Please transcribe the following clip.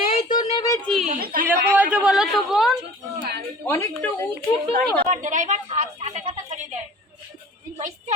এই তো নেমেছি। কিরকম আছে বলো তো বোন? অনেকটা উঁচু তো। ড্রাইভার সাথে সাথে ছাড়িয়ে দেয়।